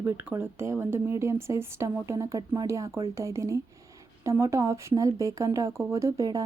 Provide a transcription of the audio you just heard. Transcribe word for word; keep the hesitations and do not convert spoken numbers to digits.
ಬಿಟ್ಕೊಳ್ಳುತ್ತೆ. ಒಂದು medium size ಟೊಮೊಟೊನ cut ಮಾಡಿ ಹಾಕ್ಕೊಳ್ತಾ ಇದ್ದೀನಿ. ಟೊಮೊಟೊ ಆಪ್ಷನಲ್, ಬೇಕಂದರೆ ಹಾಕೋಬೋದು, ಬೇಡ.